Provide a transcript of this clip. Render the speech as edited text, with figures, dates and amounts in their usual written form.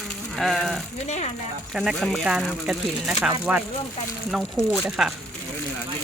อยู่ในหันนะ คณะกรรมการกฐินนะคะ วัด ร่วมกัน หนองคูนะคะ